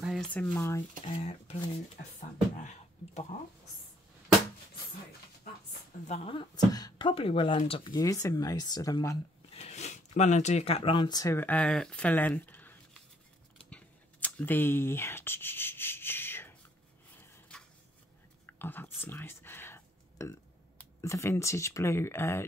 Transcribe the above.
Those in my blue ephemera box. So that's that. Probably will end up using most of them when I do get round to filling the... Oh, that's nice. The vintage blue